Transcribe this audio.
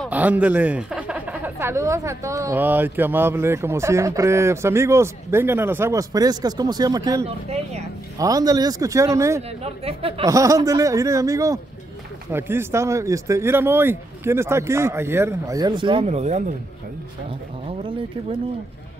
Ándele. Saludos a todos. Ay, qué amable, como siempre. Pues, amigos, vengan a las aguas frescas. ¿Cómo se llama aquel? Norteña. Ándale, ya escucharon, ¿eh? En el norte. Ándele, mire, amigo. Aquí está, mira, Moy, ¿quién está aquí? Ayer lo estaba merodeando. Ahí está. Ah, órale, qué bueno.